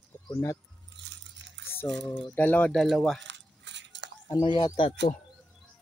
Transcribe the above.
Coconut. So, dalawa-dalawa. Ano yata to?